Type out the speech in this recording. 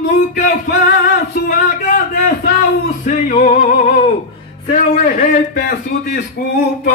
No que eu faço, agradeço ao Senhor. Se eu errei, peço desculpa.